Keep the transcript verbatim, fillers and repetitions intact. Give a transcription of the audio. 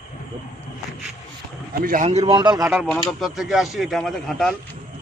আমি জাহাঙ্গীর মন্ডল, ঘাটাল বন দপ্তর থেকে আসি। এটা আমাদের ঘাটাল।